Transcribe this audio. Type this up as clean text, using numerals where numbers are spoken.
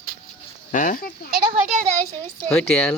হ্যাঁ। এটা হোটেল দেওয়া হয়েছে। হোটেল।